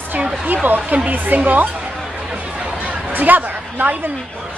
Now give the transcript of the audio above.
Two people can be single together, not even.